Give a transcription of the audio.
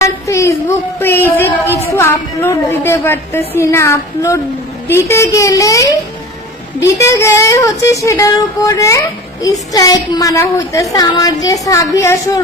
Facebook পেজে কিছু upload দিতে পারতেছি না। আপলোড দিতে গেলেই হচ্ছে সেটার উপরে স্ট্রাইক মারা হইতেছে। আমার যে সাবিয়া।